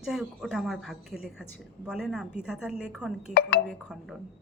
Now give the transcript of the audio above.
যাই হোক, ওটা আমার ভাগ্যে লেখা ছিল। বলে না, বিধাতার লেখন কে করবে খণ্ডন।